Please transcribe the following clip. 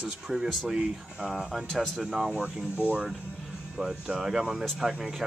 This is previously untested, non-working board, but I got my Miss Pac-Man